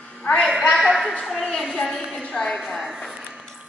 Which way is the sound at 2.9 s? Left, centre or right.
Centre.